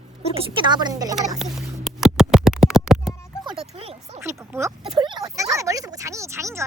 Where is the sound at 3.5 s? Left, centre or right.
Right.